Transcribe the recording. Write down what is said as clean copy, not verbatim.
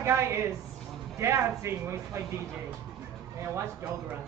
Guy is dancing when he's playing DJ. Man, watch Dogra.